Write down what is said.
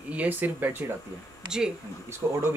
ये सिर्फ बेडशीट आती है। जी। हाँ जी, इसको ओडो।